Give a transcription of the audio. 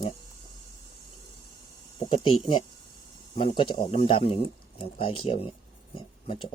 เนี่ย ปกติเนี่ย มันก็จะออกดำๆอย่างนี้อย่างปลายเขี้ยวอย่างเงี้ยเนี่ยมันจะ